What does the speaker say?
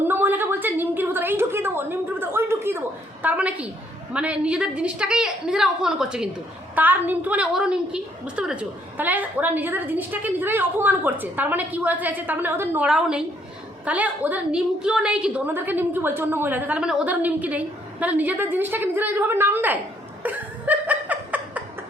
অন্য মহিলাকে বলছে নিমকির ভিতরে এই ঢুকিয়ে দেবো, নিমকির ভিতরে ওই ঢুকিয়ে দেবো। তার মানে কি? মানে নিজেদের জিনিসটাকেই নিজেরা অপমান করছে। কিন্তু তার নিমকি মানে ওরও নিমকি, বুঝতে পেরেছো? তাহলে ওরা নিজেদের জিনিসটাকে নিজেরাই অপমান করছে। তার মানে কি বোঝাতে চাইছে? তার মানে ওদের নড়াও নেই, তাহলে ওদের নিমকিও নেই। কিন্তু অন্যদেরকে নিমকি বলছে অন্য মহিলাদের, তাহলে মানে ওদের নিমকি নেই। তাহলে নিজেদের জিনিসটাকে নিজেরা এইভাবে নাম দেয়।